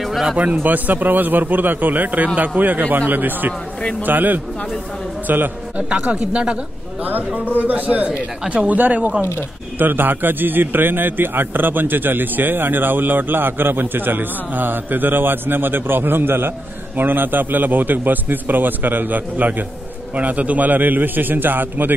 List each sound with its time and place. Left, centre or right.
0.4 s a man's voice: right
5.8 s speech: centre
7.3 s a man's voice: right